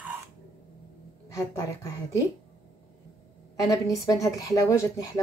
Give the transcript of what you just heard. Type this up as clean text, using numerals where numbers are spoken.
بهذه الطريقة هذه. أنا بالنسبة لهاد الحلاوة جاتني حلاوة.